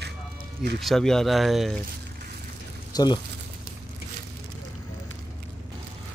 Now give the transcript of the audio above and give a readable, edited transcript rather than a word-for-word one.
E rickshaw भी आ रहा है, चलो।